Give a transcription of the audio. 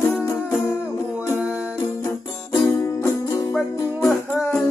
Ang pagmamahal.